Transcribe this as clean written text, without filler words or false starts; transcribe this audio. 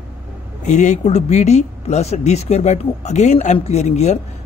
Area equal to BD plus D square by 2. Again I am clearing here.